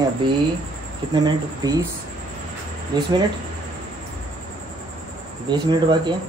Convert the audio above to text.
अभी कितने minute, 20 minute, 20 minute बाकी है।